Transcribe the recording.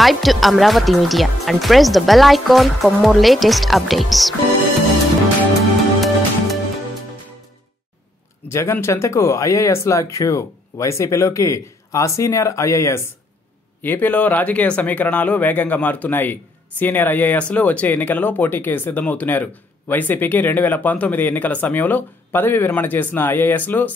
Subscribe to Amravati Media and press the bell icon for more latest updates. Jagan చెంతకు ఐఏఎస్ల queue, వైసీపీలోకి ఆ senior IAS. ఏపీలో రాజకీయ సమీకరణాలు వేగంగా మారుతున్నాయి. సీనియర్ ఐఏఎస్లు వచ్చే ఎన్నికలలో పోటీకి సిద్ధమవుతున్నారు. వైసీపీకి 2019 ఎన్నికల సమయంలో పదవీ విరమణ చేసిన ఐఏఎస్లు.